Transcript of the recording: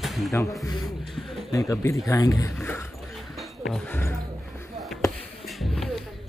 एकदम नहीं तब भी दिखाएंगे। और।